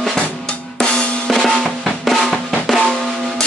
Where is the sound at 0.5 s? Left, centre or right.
Left.